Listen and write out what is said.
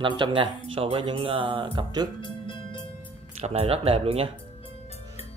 500.000 so với những cặp trước. Cặp này rất đẹp luôn nha.